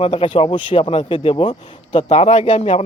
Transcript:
আপনাদের কাছে অবশ্যই আপনাদেরকে দেবো। তো তার আগে আমি।